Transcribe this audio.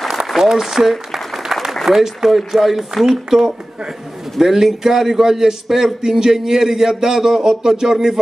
Forse questo è già il frutto dell'incarico agli esperti ingegneri che ha dato 8 giorni fa.